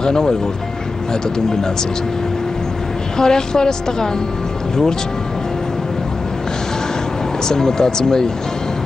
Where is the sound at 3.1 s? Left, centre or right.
Left.